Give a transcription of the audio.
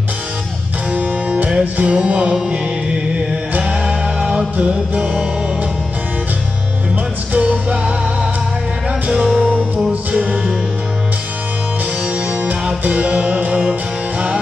As you're walking out the door, the months go by and I know for certain it's not the love.